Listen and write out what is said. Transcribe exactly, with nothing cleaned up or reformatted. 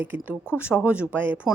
কিন্তু খুব সহজ উপায়ে। ফোন।